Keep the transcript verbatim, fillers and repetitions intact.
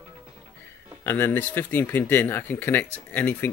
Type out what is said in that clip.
And then this fifteen pin D I N, I can connect anything.